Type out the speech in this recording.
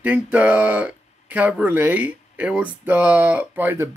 Think the Cabriolet, it was probably the